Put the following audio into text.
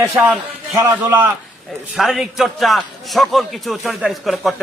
খেলাধুলা, শারীরিক চর্চা সকল কিছু চড়িদার স্কুলে করতে।